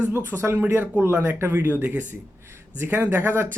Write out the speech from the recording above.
Facebook social মিডিয়ার কল্যাণে একটা ভিডিও দেখেছি, যেখানে দেখা যাচ্ছে।